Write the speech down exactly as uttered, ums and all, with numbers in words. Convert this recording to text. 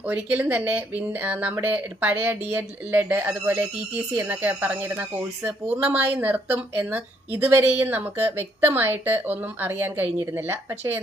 ഒരിക്കലും തന്നെ വിൻ നമ്മുടെ പഴയ ഡി എൽ എഡ്, അതുപോലെ T T C എന്നൊക്കെ പറഞ്ഞിരുന്ന കോഴ്സ് പൂർണ്ണമായി നിർത്തും എന്ന് ഇതുവരെയും നമുക്ക് വ്യക്തമായിട്ട് ഒന്നും അറിയാൻ കഴിഞ്ഞിരുന്നില്ല. പക്ഷേ.